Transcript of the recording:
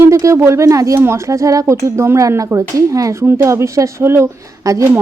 কিন্তু কেউ বলবে না আজকে মশলা ছাড়া কচুর দম রান্না করেছি। হ্যাঁ, শুনতে অবিশ্বাস হলেও আজকে।